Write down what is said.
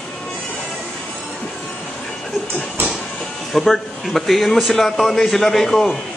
Robert, batiin mo sila Tony, sila Rico.